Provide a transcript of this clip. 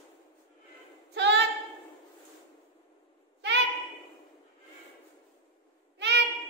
เชิญ เต้น เน็ต